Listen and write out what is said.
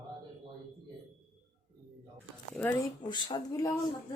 এবার এই প্রসাদগুলো।